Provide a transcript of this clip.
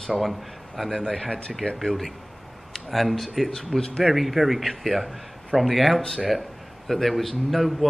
So on, and then they had to get building. And it was very, very clear from the outset that there was no